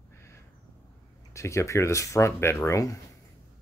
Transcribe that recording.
Take you up here to this front bedroom.